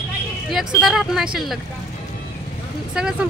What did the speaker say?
एक सुद्धा राहत नाही शिल्लक, सगळं.